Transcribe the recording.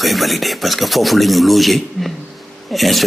Koy valider parce que foofu la ñu loger.